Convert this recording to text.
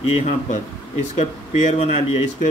ये यहाँ पर इसका पेयर बना लिया, स्क्वायर।